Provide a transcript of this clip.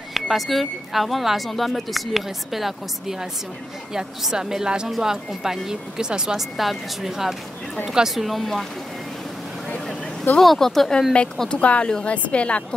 Parce que avant l'argent, on doit mettre aussi le respect, la considération. Il y a tout ça, mais l'argent doit accompagner pour que ça soit stable, durable. En tout cas, selon moi. Donc vous rencontrez un mec, en tout cas, le respect, la